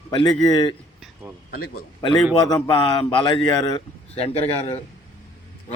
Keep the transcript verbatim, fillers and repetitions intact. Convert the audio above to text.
పల్లికి పల్లికి పోదాం. పల్లికి పోతాం. బా- బాలాజీ గారు, శంకర్ గారు.